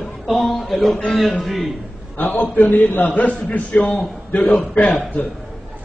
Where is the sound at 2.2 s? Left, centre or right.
Left.